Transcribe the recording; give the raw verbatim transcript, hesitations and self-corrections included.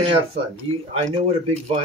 Have fun. You, I know what a big vinyl.